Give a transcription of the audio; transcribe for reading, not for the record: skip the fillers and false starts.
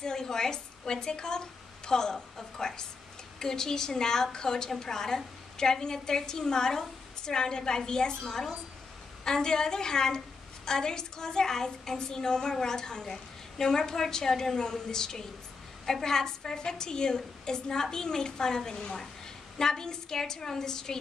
Silly horse, what's it called? Polo, of course. Gucci, Chanel, Coach, and Prada, driving a 13 model, surrounded by VS models. On the other hand, others close their eyes and see no more world hunger, no more poor children roaming the streets. Or perhaps perfect to you is not being made fun of anymore, not being scared to roam the streets.